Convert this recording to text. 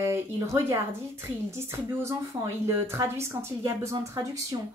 Ils regardent, ils trient, ils distribuent aux enfants, ils traduisent quand il y a besoin de traduction.